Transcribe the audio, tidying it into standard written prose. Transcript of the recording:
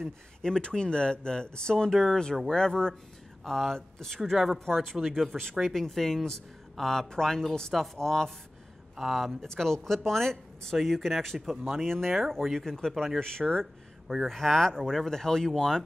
In between the cylinders or wherever. The screwdriver part's really good for scraping things, prying little stuff off. It's got a little clip on it, so you can actually put money in there, or you can clip it on your shirt or your hat or whatever the hell you want.